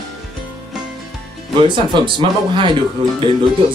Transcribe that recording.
Với sản phẩm Smartbox 2 được hướng đến đối tượng.